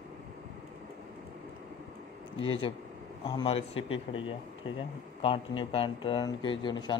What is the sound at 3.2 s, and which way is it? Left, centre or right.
Speech, left.